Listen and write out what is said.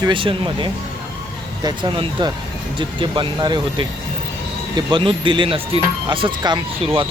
सिच्युएशनमध्ये त्याच्यानंतर जितके बनणारे होते ते बनूच दिले नसतील, असंच काम सुरुवात.